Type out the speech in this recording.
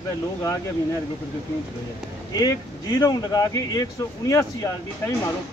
लोग आ गया भी नहर के ऊपर क्यों चले जाए। एक जीरो लगा के 179 RD ताई मारो।